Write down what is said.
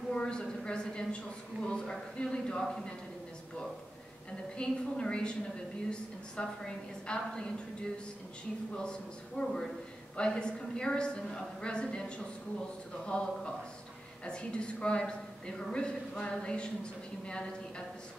Horrors of the residential schools are clearly documented in this book, and the painful narration of abuse and suffering is aptly introduced in Chief Wilson's foreword by his comparison of the residential schools to the Holocaust, as he describes the horrific violations of humanity at the